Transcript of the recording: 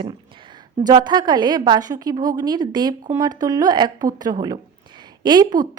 যথাকালে বাসুকী ভগ্নীর দেবকুমার তুল্য এক পুত্র হল। এই পুত্র।